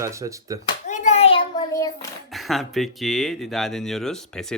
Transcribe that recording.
Dışarı çıktı. Bir daha yapmalıyız. Peki bir daha deniyoruz. Pes.